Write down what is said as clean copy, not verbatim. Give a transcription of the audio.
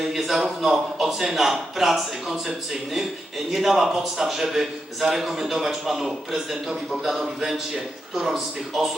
Zarówno ocena prac koncepcyjnych nie dała podstaw, żeby zarekomendować panu prezydentowi Bogdanowi Wencie którąś z tych osób.